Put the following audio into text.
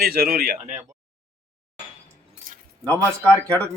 જરૂરિયાત. અને નમસ્કાર ખેડૂત.